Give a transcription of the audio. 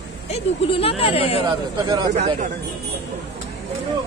ए, धुकलू नका रे. कशें रावतले?